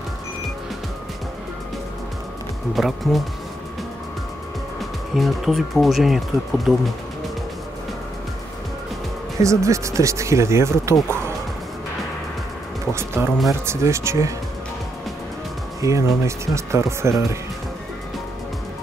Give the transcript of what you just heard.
Брат му. И на този положението е подобно. И за 200-300 хиляди евро толкова. По-старо Мерцедесче и едно наистина старо Ферари.